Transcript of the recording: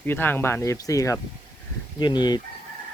อยู่ทางบ้าน FC ครับ อยู่นี่